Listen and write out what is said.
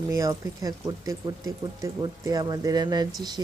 অপেক্ষা করতে করতে করতে করতে আমাদের এনার্জি।